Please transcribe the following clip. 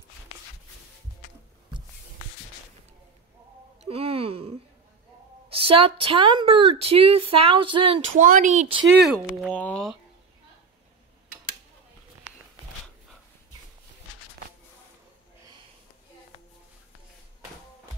September 2022.